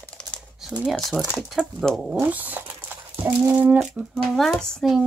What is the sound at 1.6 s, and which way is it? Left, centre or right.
Speech, right.